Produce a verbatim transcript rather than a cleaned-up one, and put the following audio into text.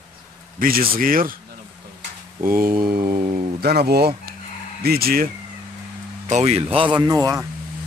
بيجي صغير ودنبه بيجي طويل. هذا النوع.